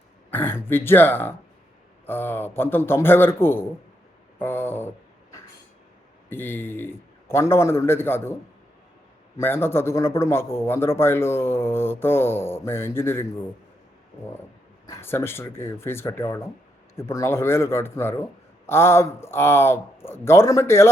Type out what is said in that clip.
విద్య 1990 వరకు ఈ కొండం అన్నది ఉండేది కాదు. మేమంతా చదువుకున్నప్పుడు మాకు 100 రూపాయలతో మేము ఇంజనీరింగ్ సెమిస్టర్కి ఫీజు కట్టేవాళ్ళం. ఇప్పుడు 40,000 కడుతున్నారు. ఆ గవర్నమెంట్ ఎలా